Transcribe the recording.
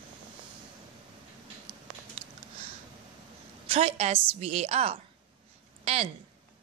Pride SVAR N.